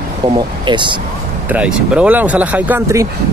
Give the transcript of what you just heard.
Como es tradición. Pero volvamos a la High Country.